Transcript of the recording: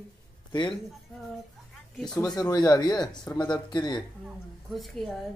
तेल? ये सुबह से रोई जा रही है सर में दर्द के लिए। खुश किया है।